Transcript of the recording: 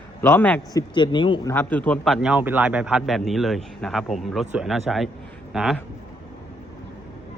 ล้อแม็ก 17 นิ้วนะครับ two-tone ปัดเงาเป็นลายใบพัดแบบนี้เลยนะครับผมรถสวยน่าใช้นะ